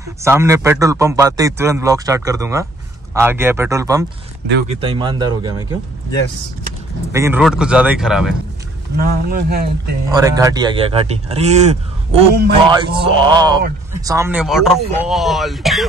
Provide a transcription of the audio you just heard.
सामने petrol pump आते ही तुरंत ब्लॉग स्टार्ट कर दूंगा। आ गया पेट्रोल पंप, देखो कितना ईमानदार हो गया मैं, क्यों? यस। लेकिन रोड कुछ ज्यादा ही खराब है। नाम है तेरा। और एक घाटी आ गया, घाटी। अरे ओ भाई साहब, सामने वाटरफॉल।